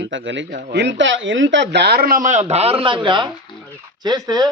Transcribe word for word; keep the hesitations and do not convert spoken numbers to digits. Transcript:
ఇంత ఇంత దారుణ దారుణంగా చేస్తే.